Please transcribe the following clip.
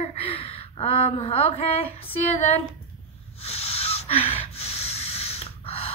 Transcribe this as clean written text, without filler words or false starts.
Okay, see you then.